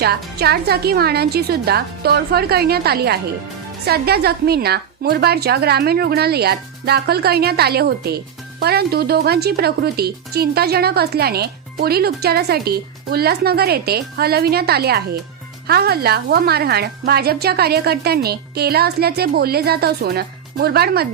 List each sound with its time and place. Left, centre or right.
0.0 s a woman's voice: right